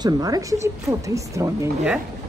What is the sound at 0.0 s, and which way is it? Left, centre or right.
Speech, centre.